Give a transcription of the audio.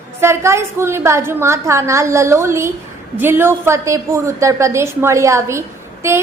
સરકારી સ્કૂલની બાજુમાં, થાના લલોલી, જિલ્લો ફતેપુર, ઉત્તર પ્રદેશ મળી આવી. તે.